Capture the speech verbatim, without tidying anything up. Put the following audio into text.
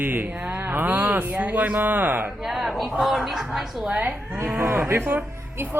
Yeah, อ่า สวยมาก Yeah, before this ไม่สวย อ่า before. Before.